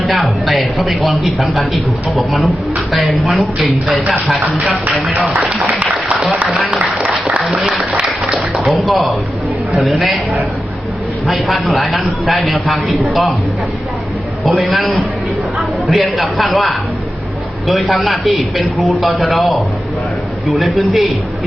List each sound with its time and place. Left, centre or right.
0.0 s a man's voice: centre
5.4 s speech: right
7.5 s speech: right
8.5 s a man's voice: centre
14.6 s a man's voice: centre